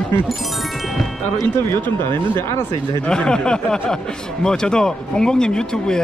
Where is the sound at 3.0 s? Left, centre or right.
Centre.